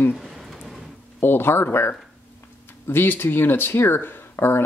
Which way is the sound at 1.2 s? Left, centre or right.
Left.